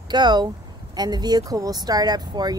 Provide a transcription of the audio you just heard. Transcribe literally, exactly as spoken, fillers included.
Go, and the vehicle will start up for you.